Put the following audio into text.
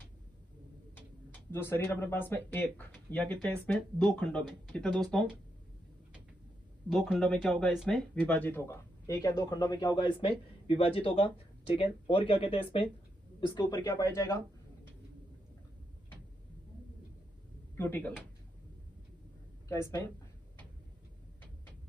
जो शरीर अपने पास में एक या कितने इसमें दो खंडों में, कितने दोस्तों, दो खंडों में क्या होगा इसमें विभाजित होगा, एक या दो खंडों में क्या होगा इसमें विभाजित होगा, ठीक है। और क्या कहते हैं इसमें, इसके ऊपर क्या पाया जाएगा, क्यूटिकल, क्या इसमें?